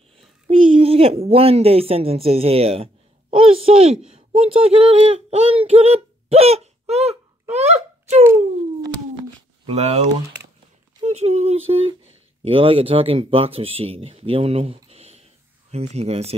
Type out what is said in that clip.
We usually get 1-day sentences here. I say, once I get out of here, I'm gonna blow. What you say? You're like a talking box machine. We don't know everything you're gonna say.